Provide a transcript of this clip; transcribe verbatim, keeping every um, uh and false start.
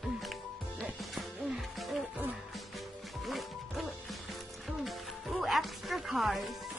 Ooh, extra cars.